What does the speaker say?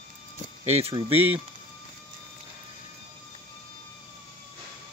A through B.